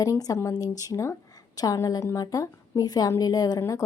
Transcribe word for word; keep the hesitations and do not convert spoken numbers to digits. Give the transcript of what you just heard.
సంబంధించిన ఛానల్ అనమాట. మీ ఫ్యామిలీలో ఎవరైనా.